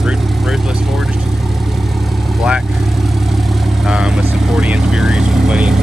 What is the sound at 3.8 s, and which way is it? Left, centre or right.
Speech, centre.